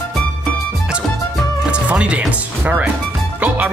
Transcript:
That's a funny dance. All right. Oh, I